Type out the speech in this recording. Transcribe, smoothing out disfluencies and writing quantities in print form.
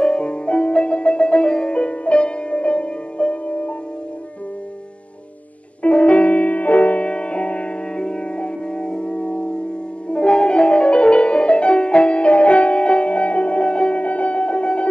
(no speech)